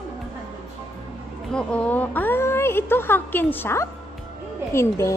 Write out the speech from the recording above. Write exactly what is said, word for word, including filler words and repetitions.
Oo. Ay, ito Hokkien shop? Hindi. Hindi.